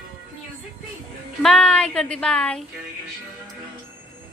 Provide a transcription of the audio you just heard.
Bye कर दी, bye.